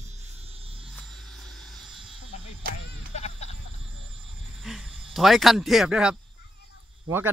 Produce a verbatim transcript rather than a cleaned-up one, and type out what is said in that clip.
มันไม่ไป ถอยขั้นเทพด้วยครับ หัวกระ